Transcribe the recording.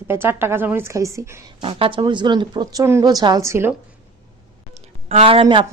প্রায় 4টা কাঁচামরিচ খাইছি। কাঁচামরিচগুলো কিন্তু প্রচণ্ড ঝাল ছিল। আর আমি।